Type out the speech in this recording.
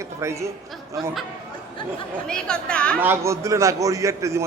Price. నీకొద్దా? నాకు వద్దులే, నాకు ఇయ్యట్లేదు.